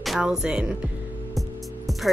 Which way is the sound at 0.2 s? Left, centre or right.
Centre.